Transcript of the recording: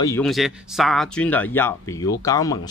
以用一些杀菌的药，比如高锰。